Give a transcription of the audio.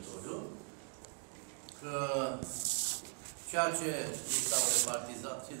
Că ceea ce li s-au repartizat.